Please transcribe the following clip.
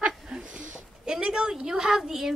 Indigo, you have the